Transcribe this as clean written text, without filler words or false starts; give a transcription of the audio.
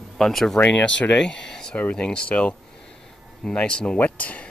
Bunch of rain yesterday, so everything's still nice and wet.